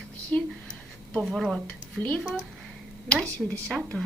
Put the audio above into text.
І поворот вліво на 70.